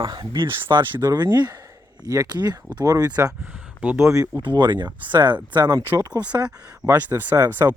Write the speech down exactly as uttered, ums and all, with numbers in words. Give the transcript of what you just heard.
Більш старшій деревині, які утворюються плодові утворення. Все це нам чітко все. Бачите, все, все.